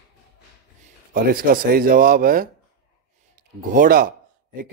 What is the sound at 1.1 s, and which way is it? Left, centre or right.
A man's voice, right.